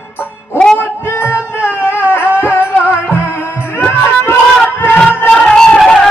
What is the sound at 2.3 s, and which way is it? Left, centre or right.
Music, left.